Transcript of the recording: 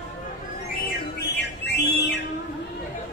(no speech)